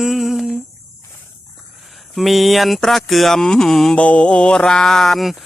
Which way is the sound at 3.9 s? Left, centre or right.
Left.